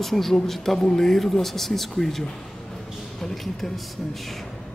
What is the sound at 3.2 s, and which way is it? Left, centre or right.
Speech, centre.